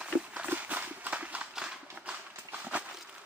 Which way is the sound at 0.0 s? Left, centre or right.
Centre.